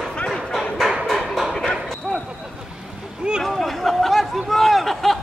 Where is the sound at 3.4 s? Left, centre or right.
Centre.